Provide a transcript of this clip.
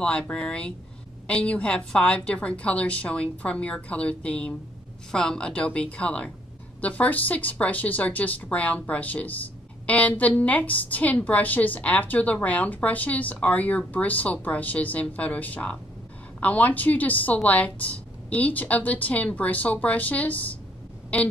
Library, and you have 5 different colors showing from your color theme from Adobe Color. The first 6 brushes are just round brushes. And the next 10 brushes after the round brushes are your bristle brushes in Photoshop. I want you to select each of the 10 bristle brushes and